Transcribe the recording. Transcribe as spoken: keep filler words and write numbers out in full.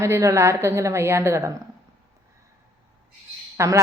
ഫാമിലിയിലുള്ള ആർക്കെങ്കിലും വയ്യാണ്ട് കിടന്നു നമ്മൾ.